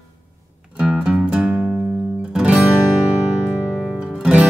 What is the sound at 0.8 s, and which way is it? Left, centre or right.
Music, centre.